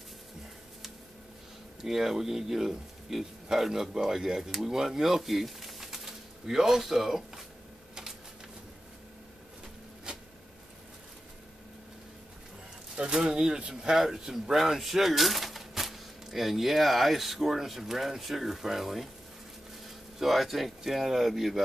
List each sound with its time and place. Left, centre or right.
1.9 s speech: centre
10.1 s a sound: right
12.9 s speech: right; by 19.0 s centre
20.2 s speech: centre